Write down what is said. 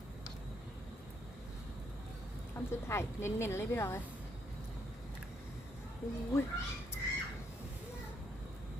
คำสุดท้ายเน้นๆเลยพี่น้องเลย อุ้ย